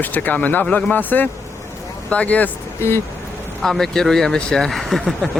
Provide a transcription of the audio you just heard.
Już czekamy na vlogmasy. Tak jest a my kierujemy się.